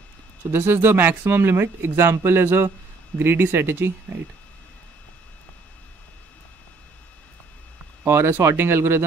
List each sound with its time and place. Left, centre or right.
0.5 s speech: right
8.1 s speech: right